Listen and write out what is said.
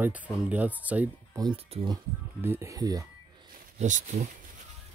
Right from the outside point to the here, just to.